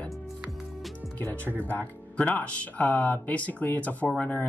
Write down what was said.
Get a trigger back. Grenache, basically it's a Forerunner.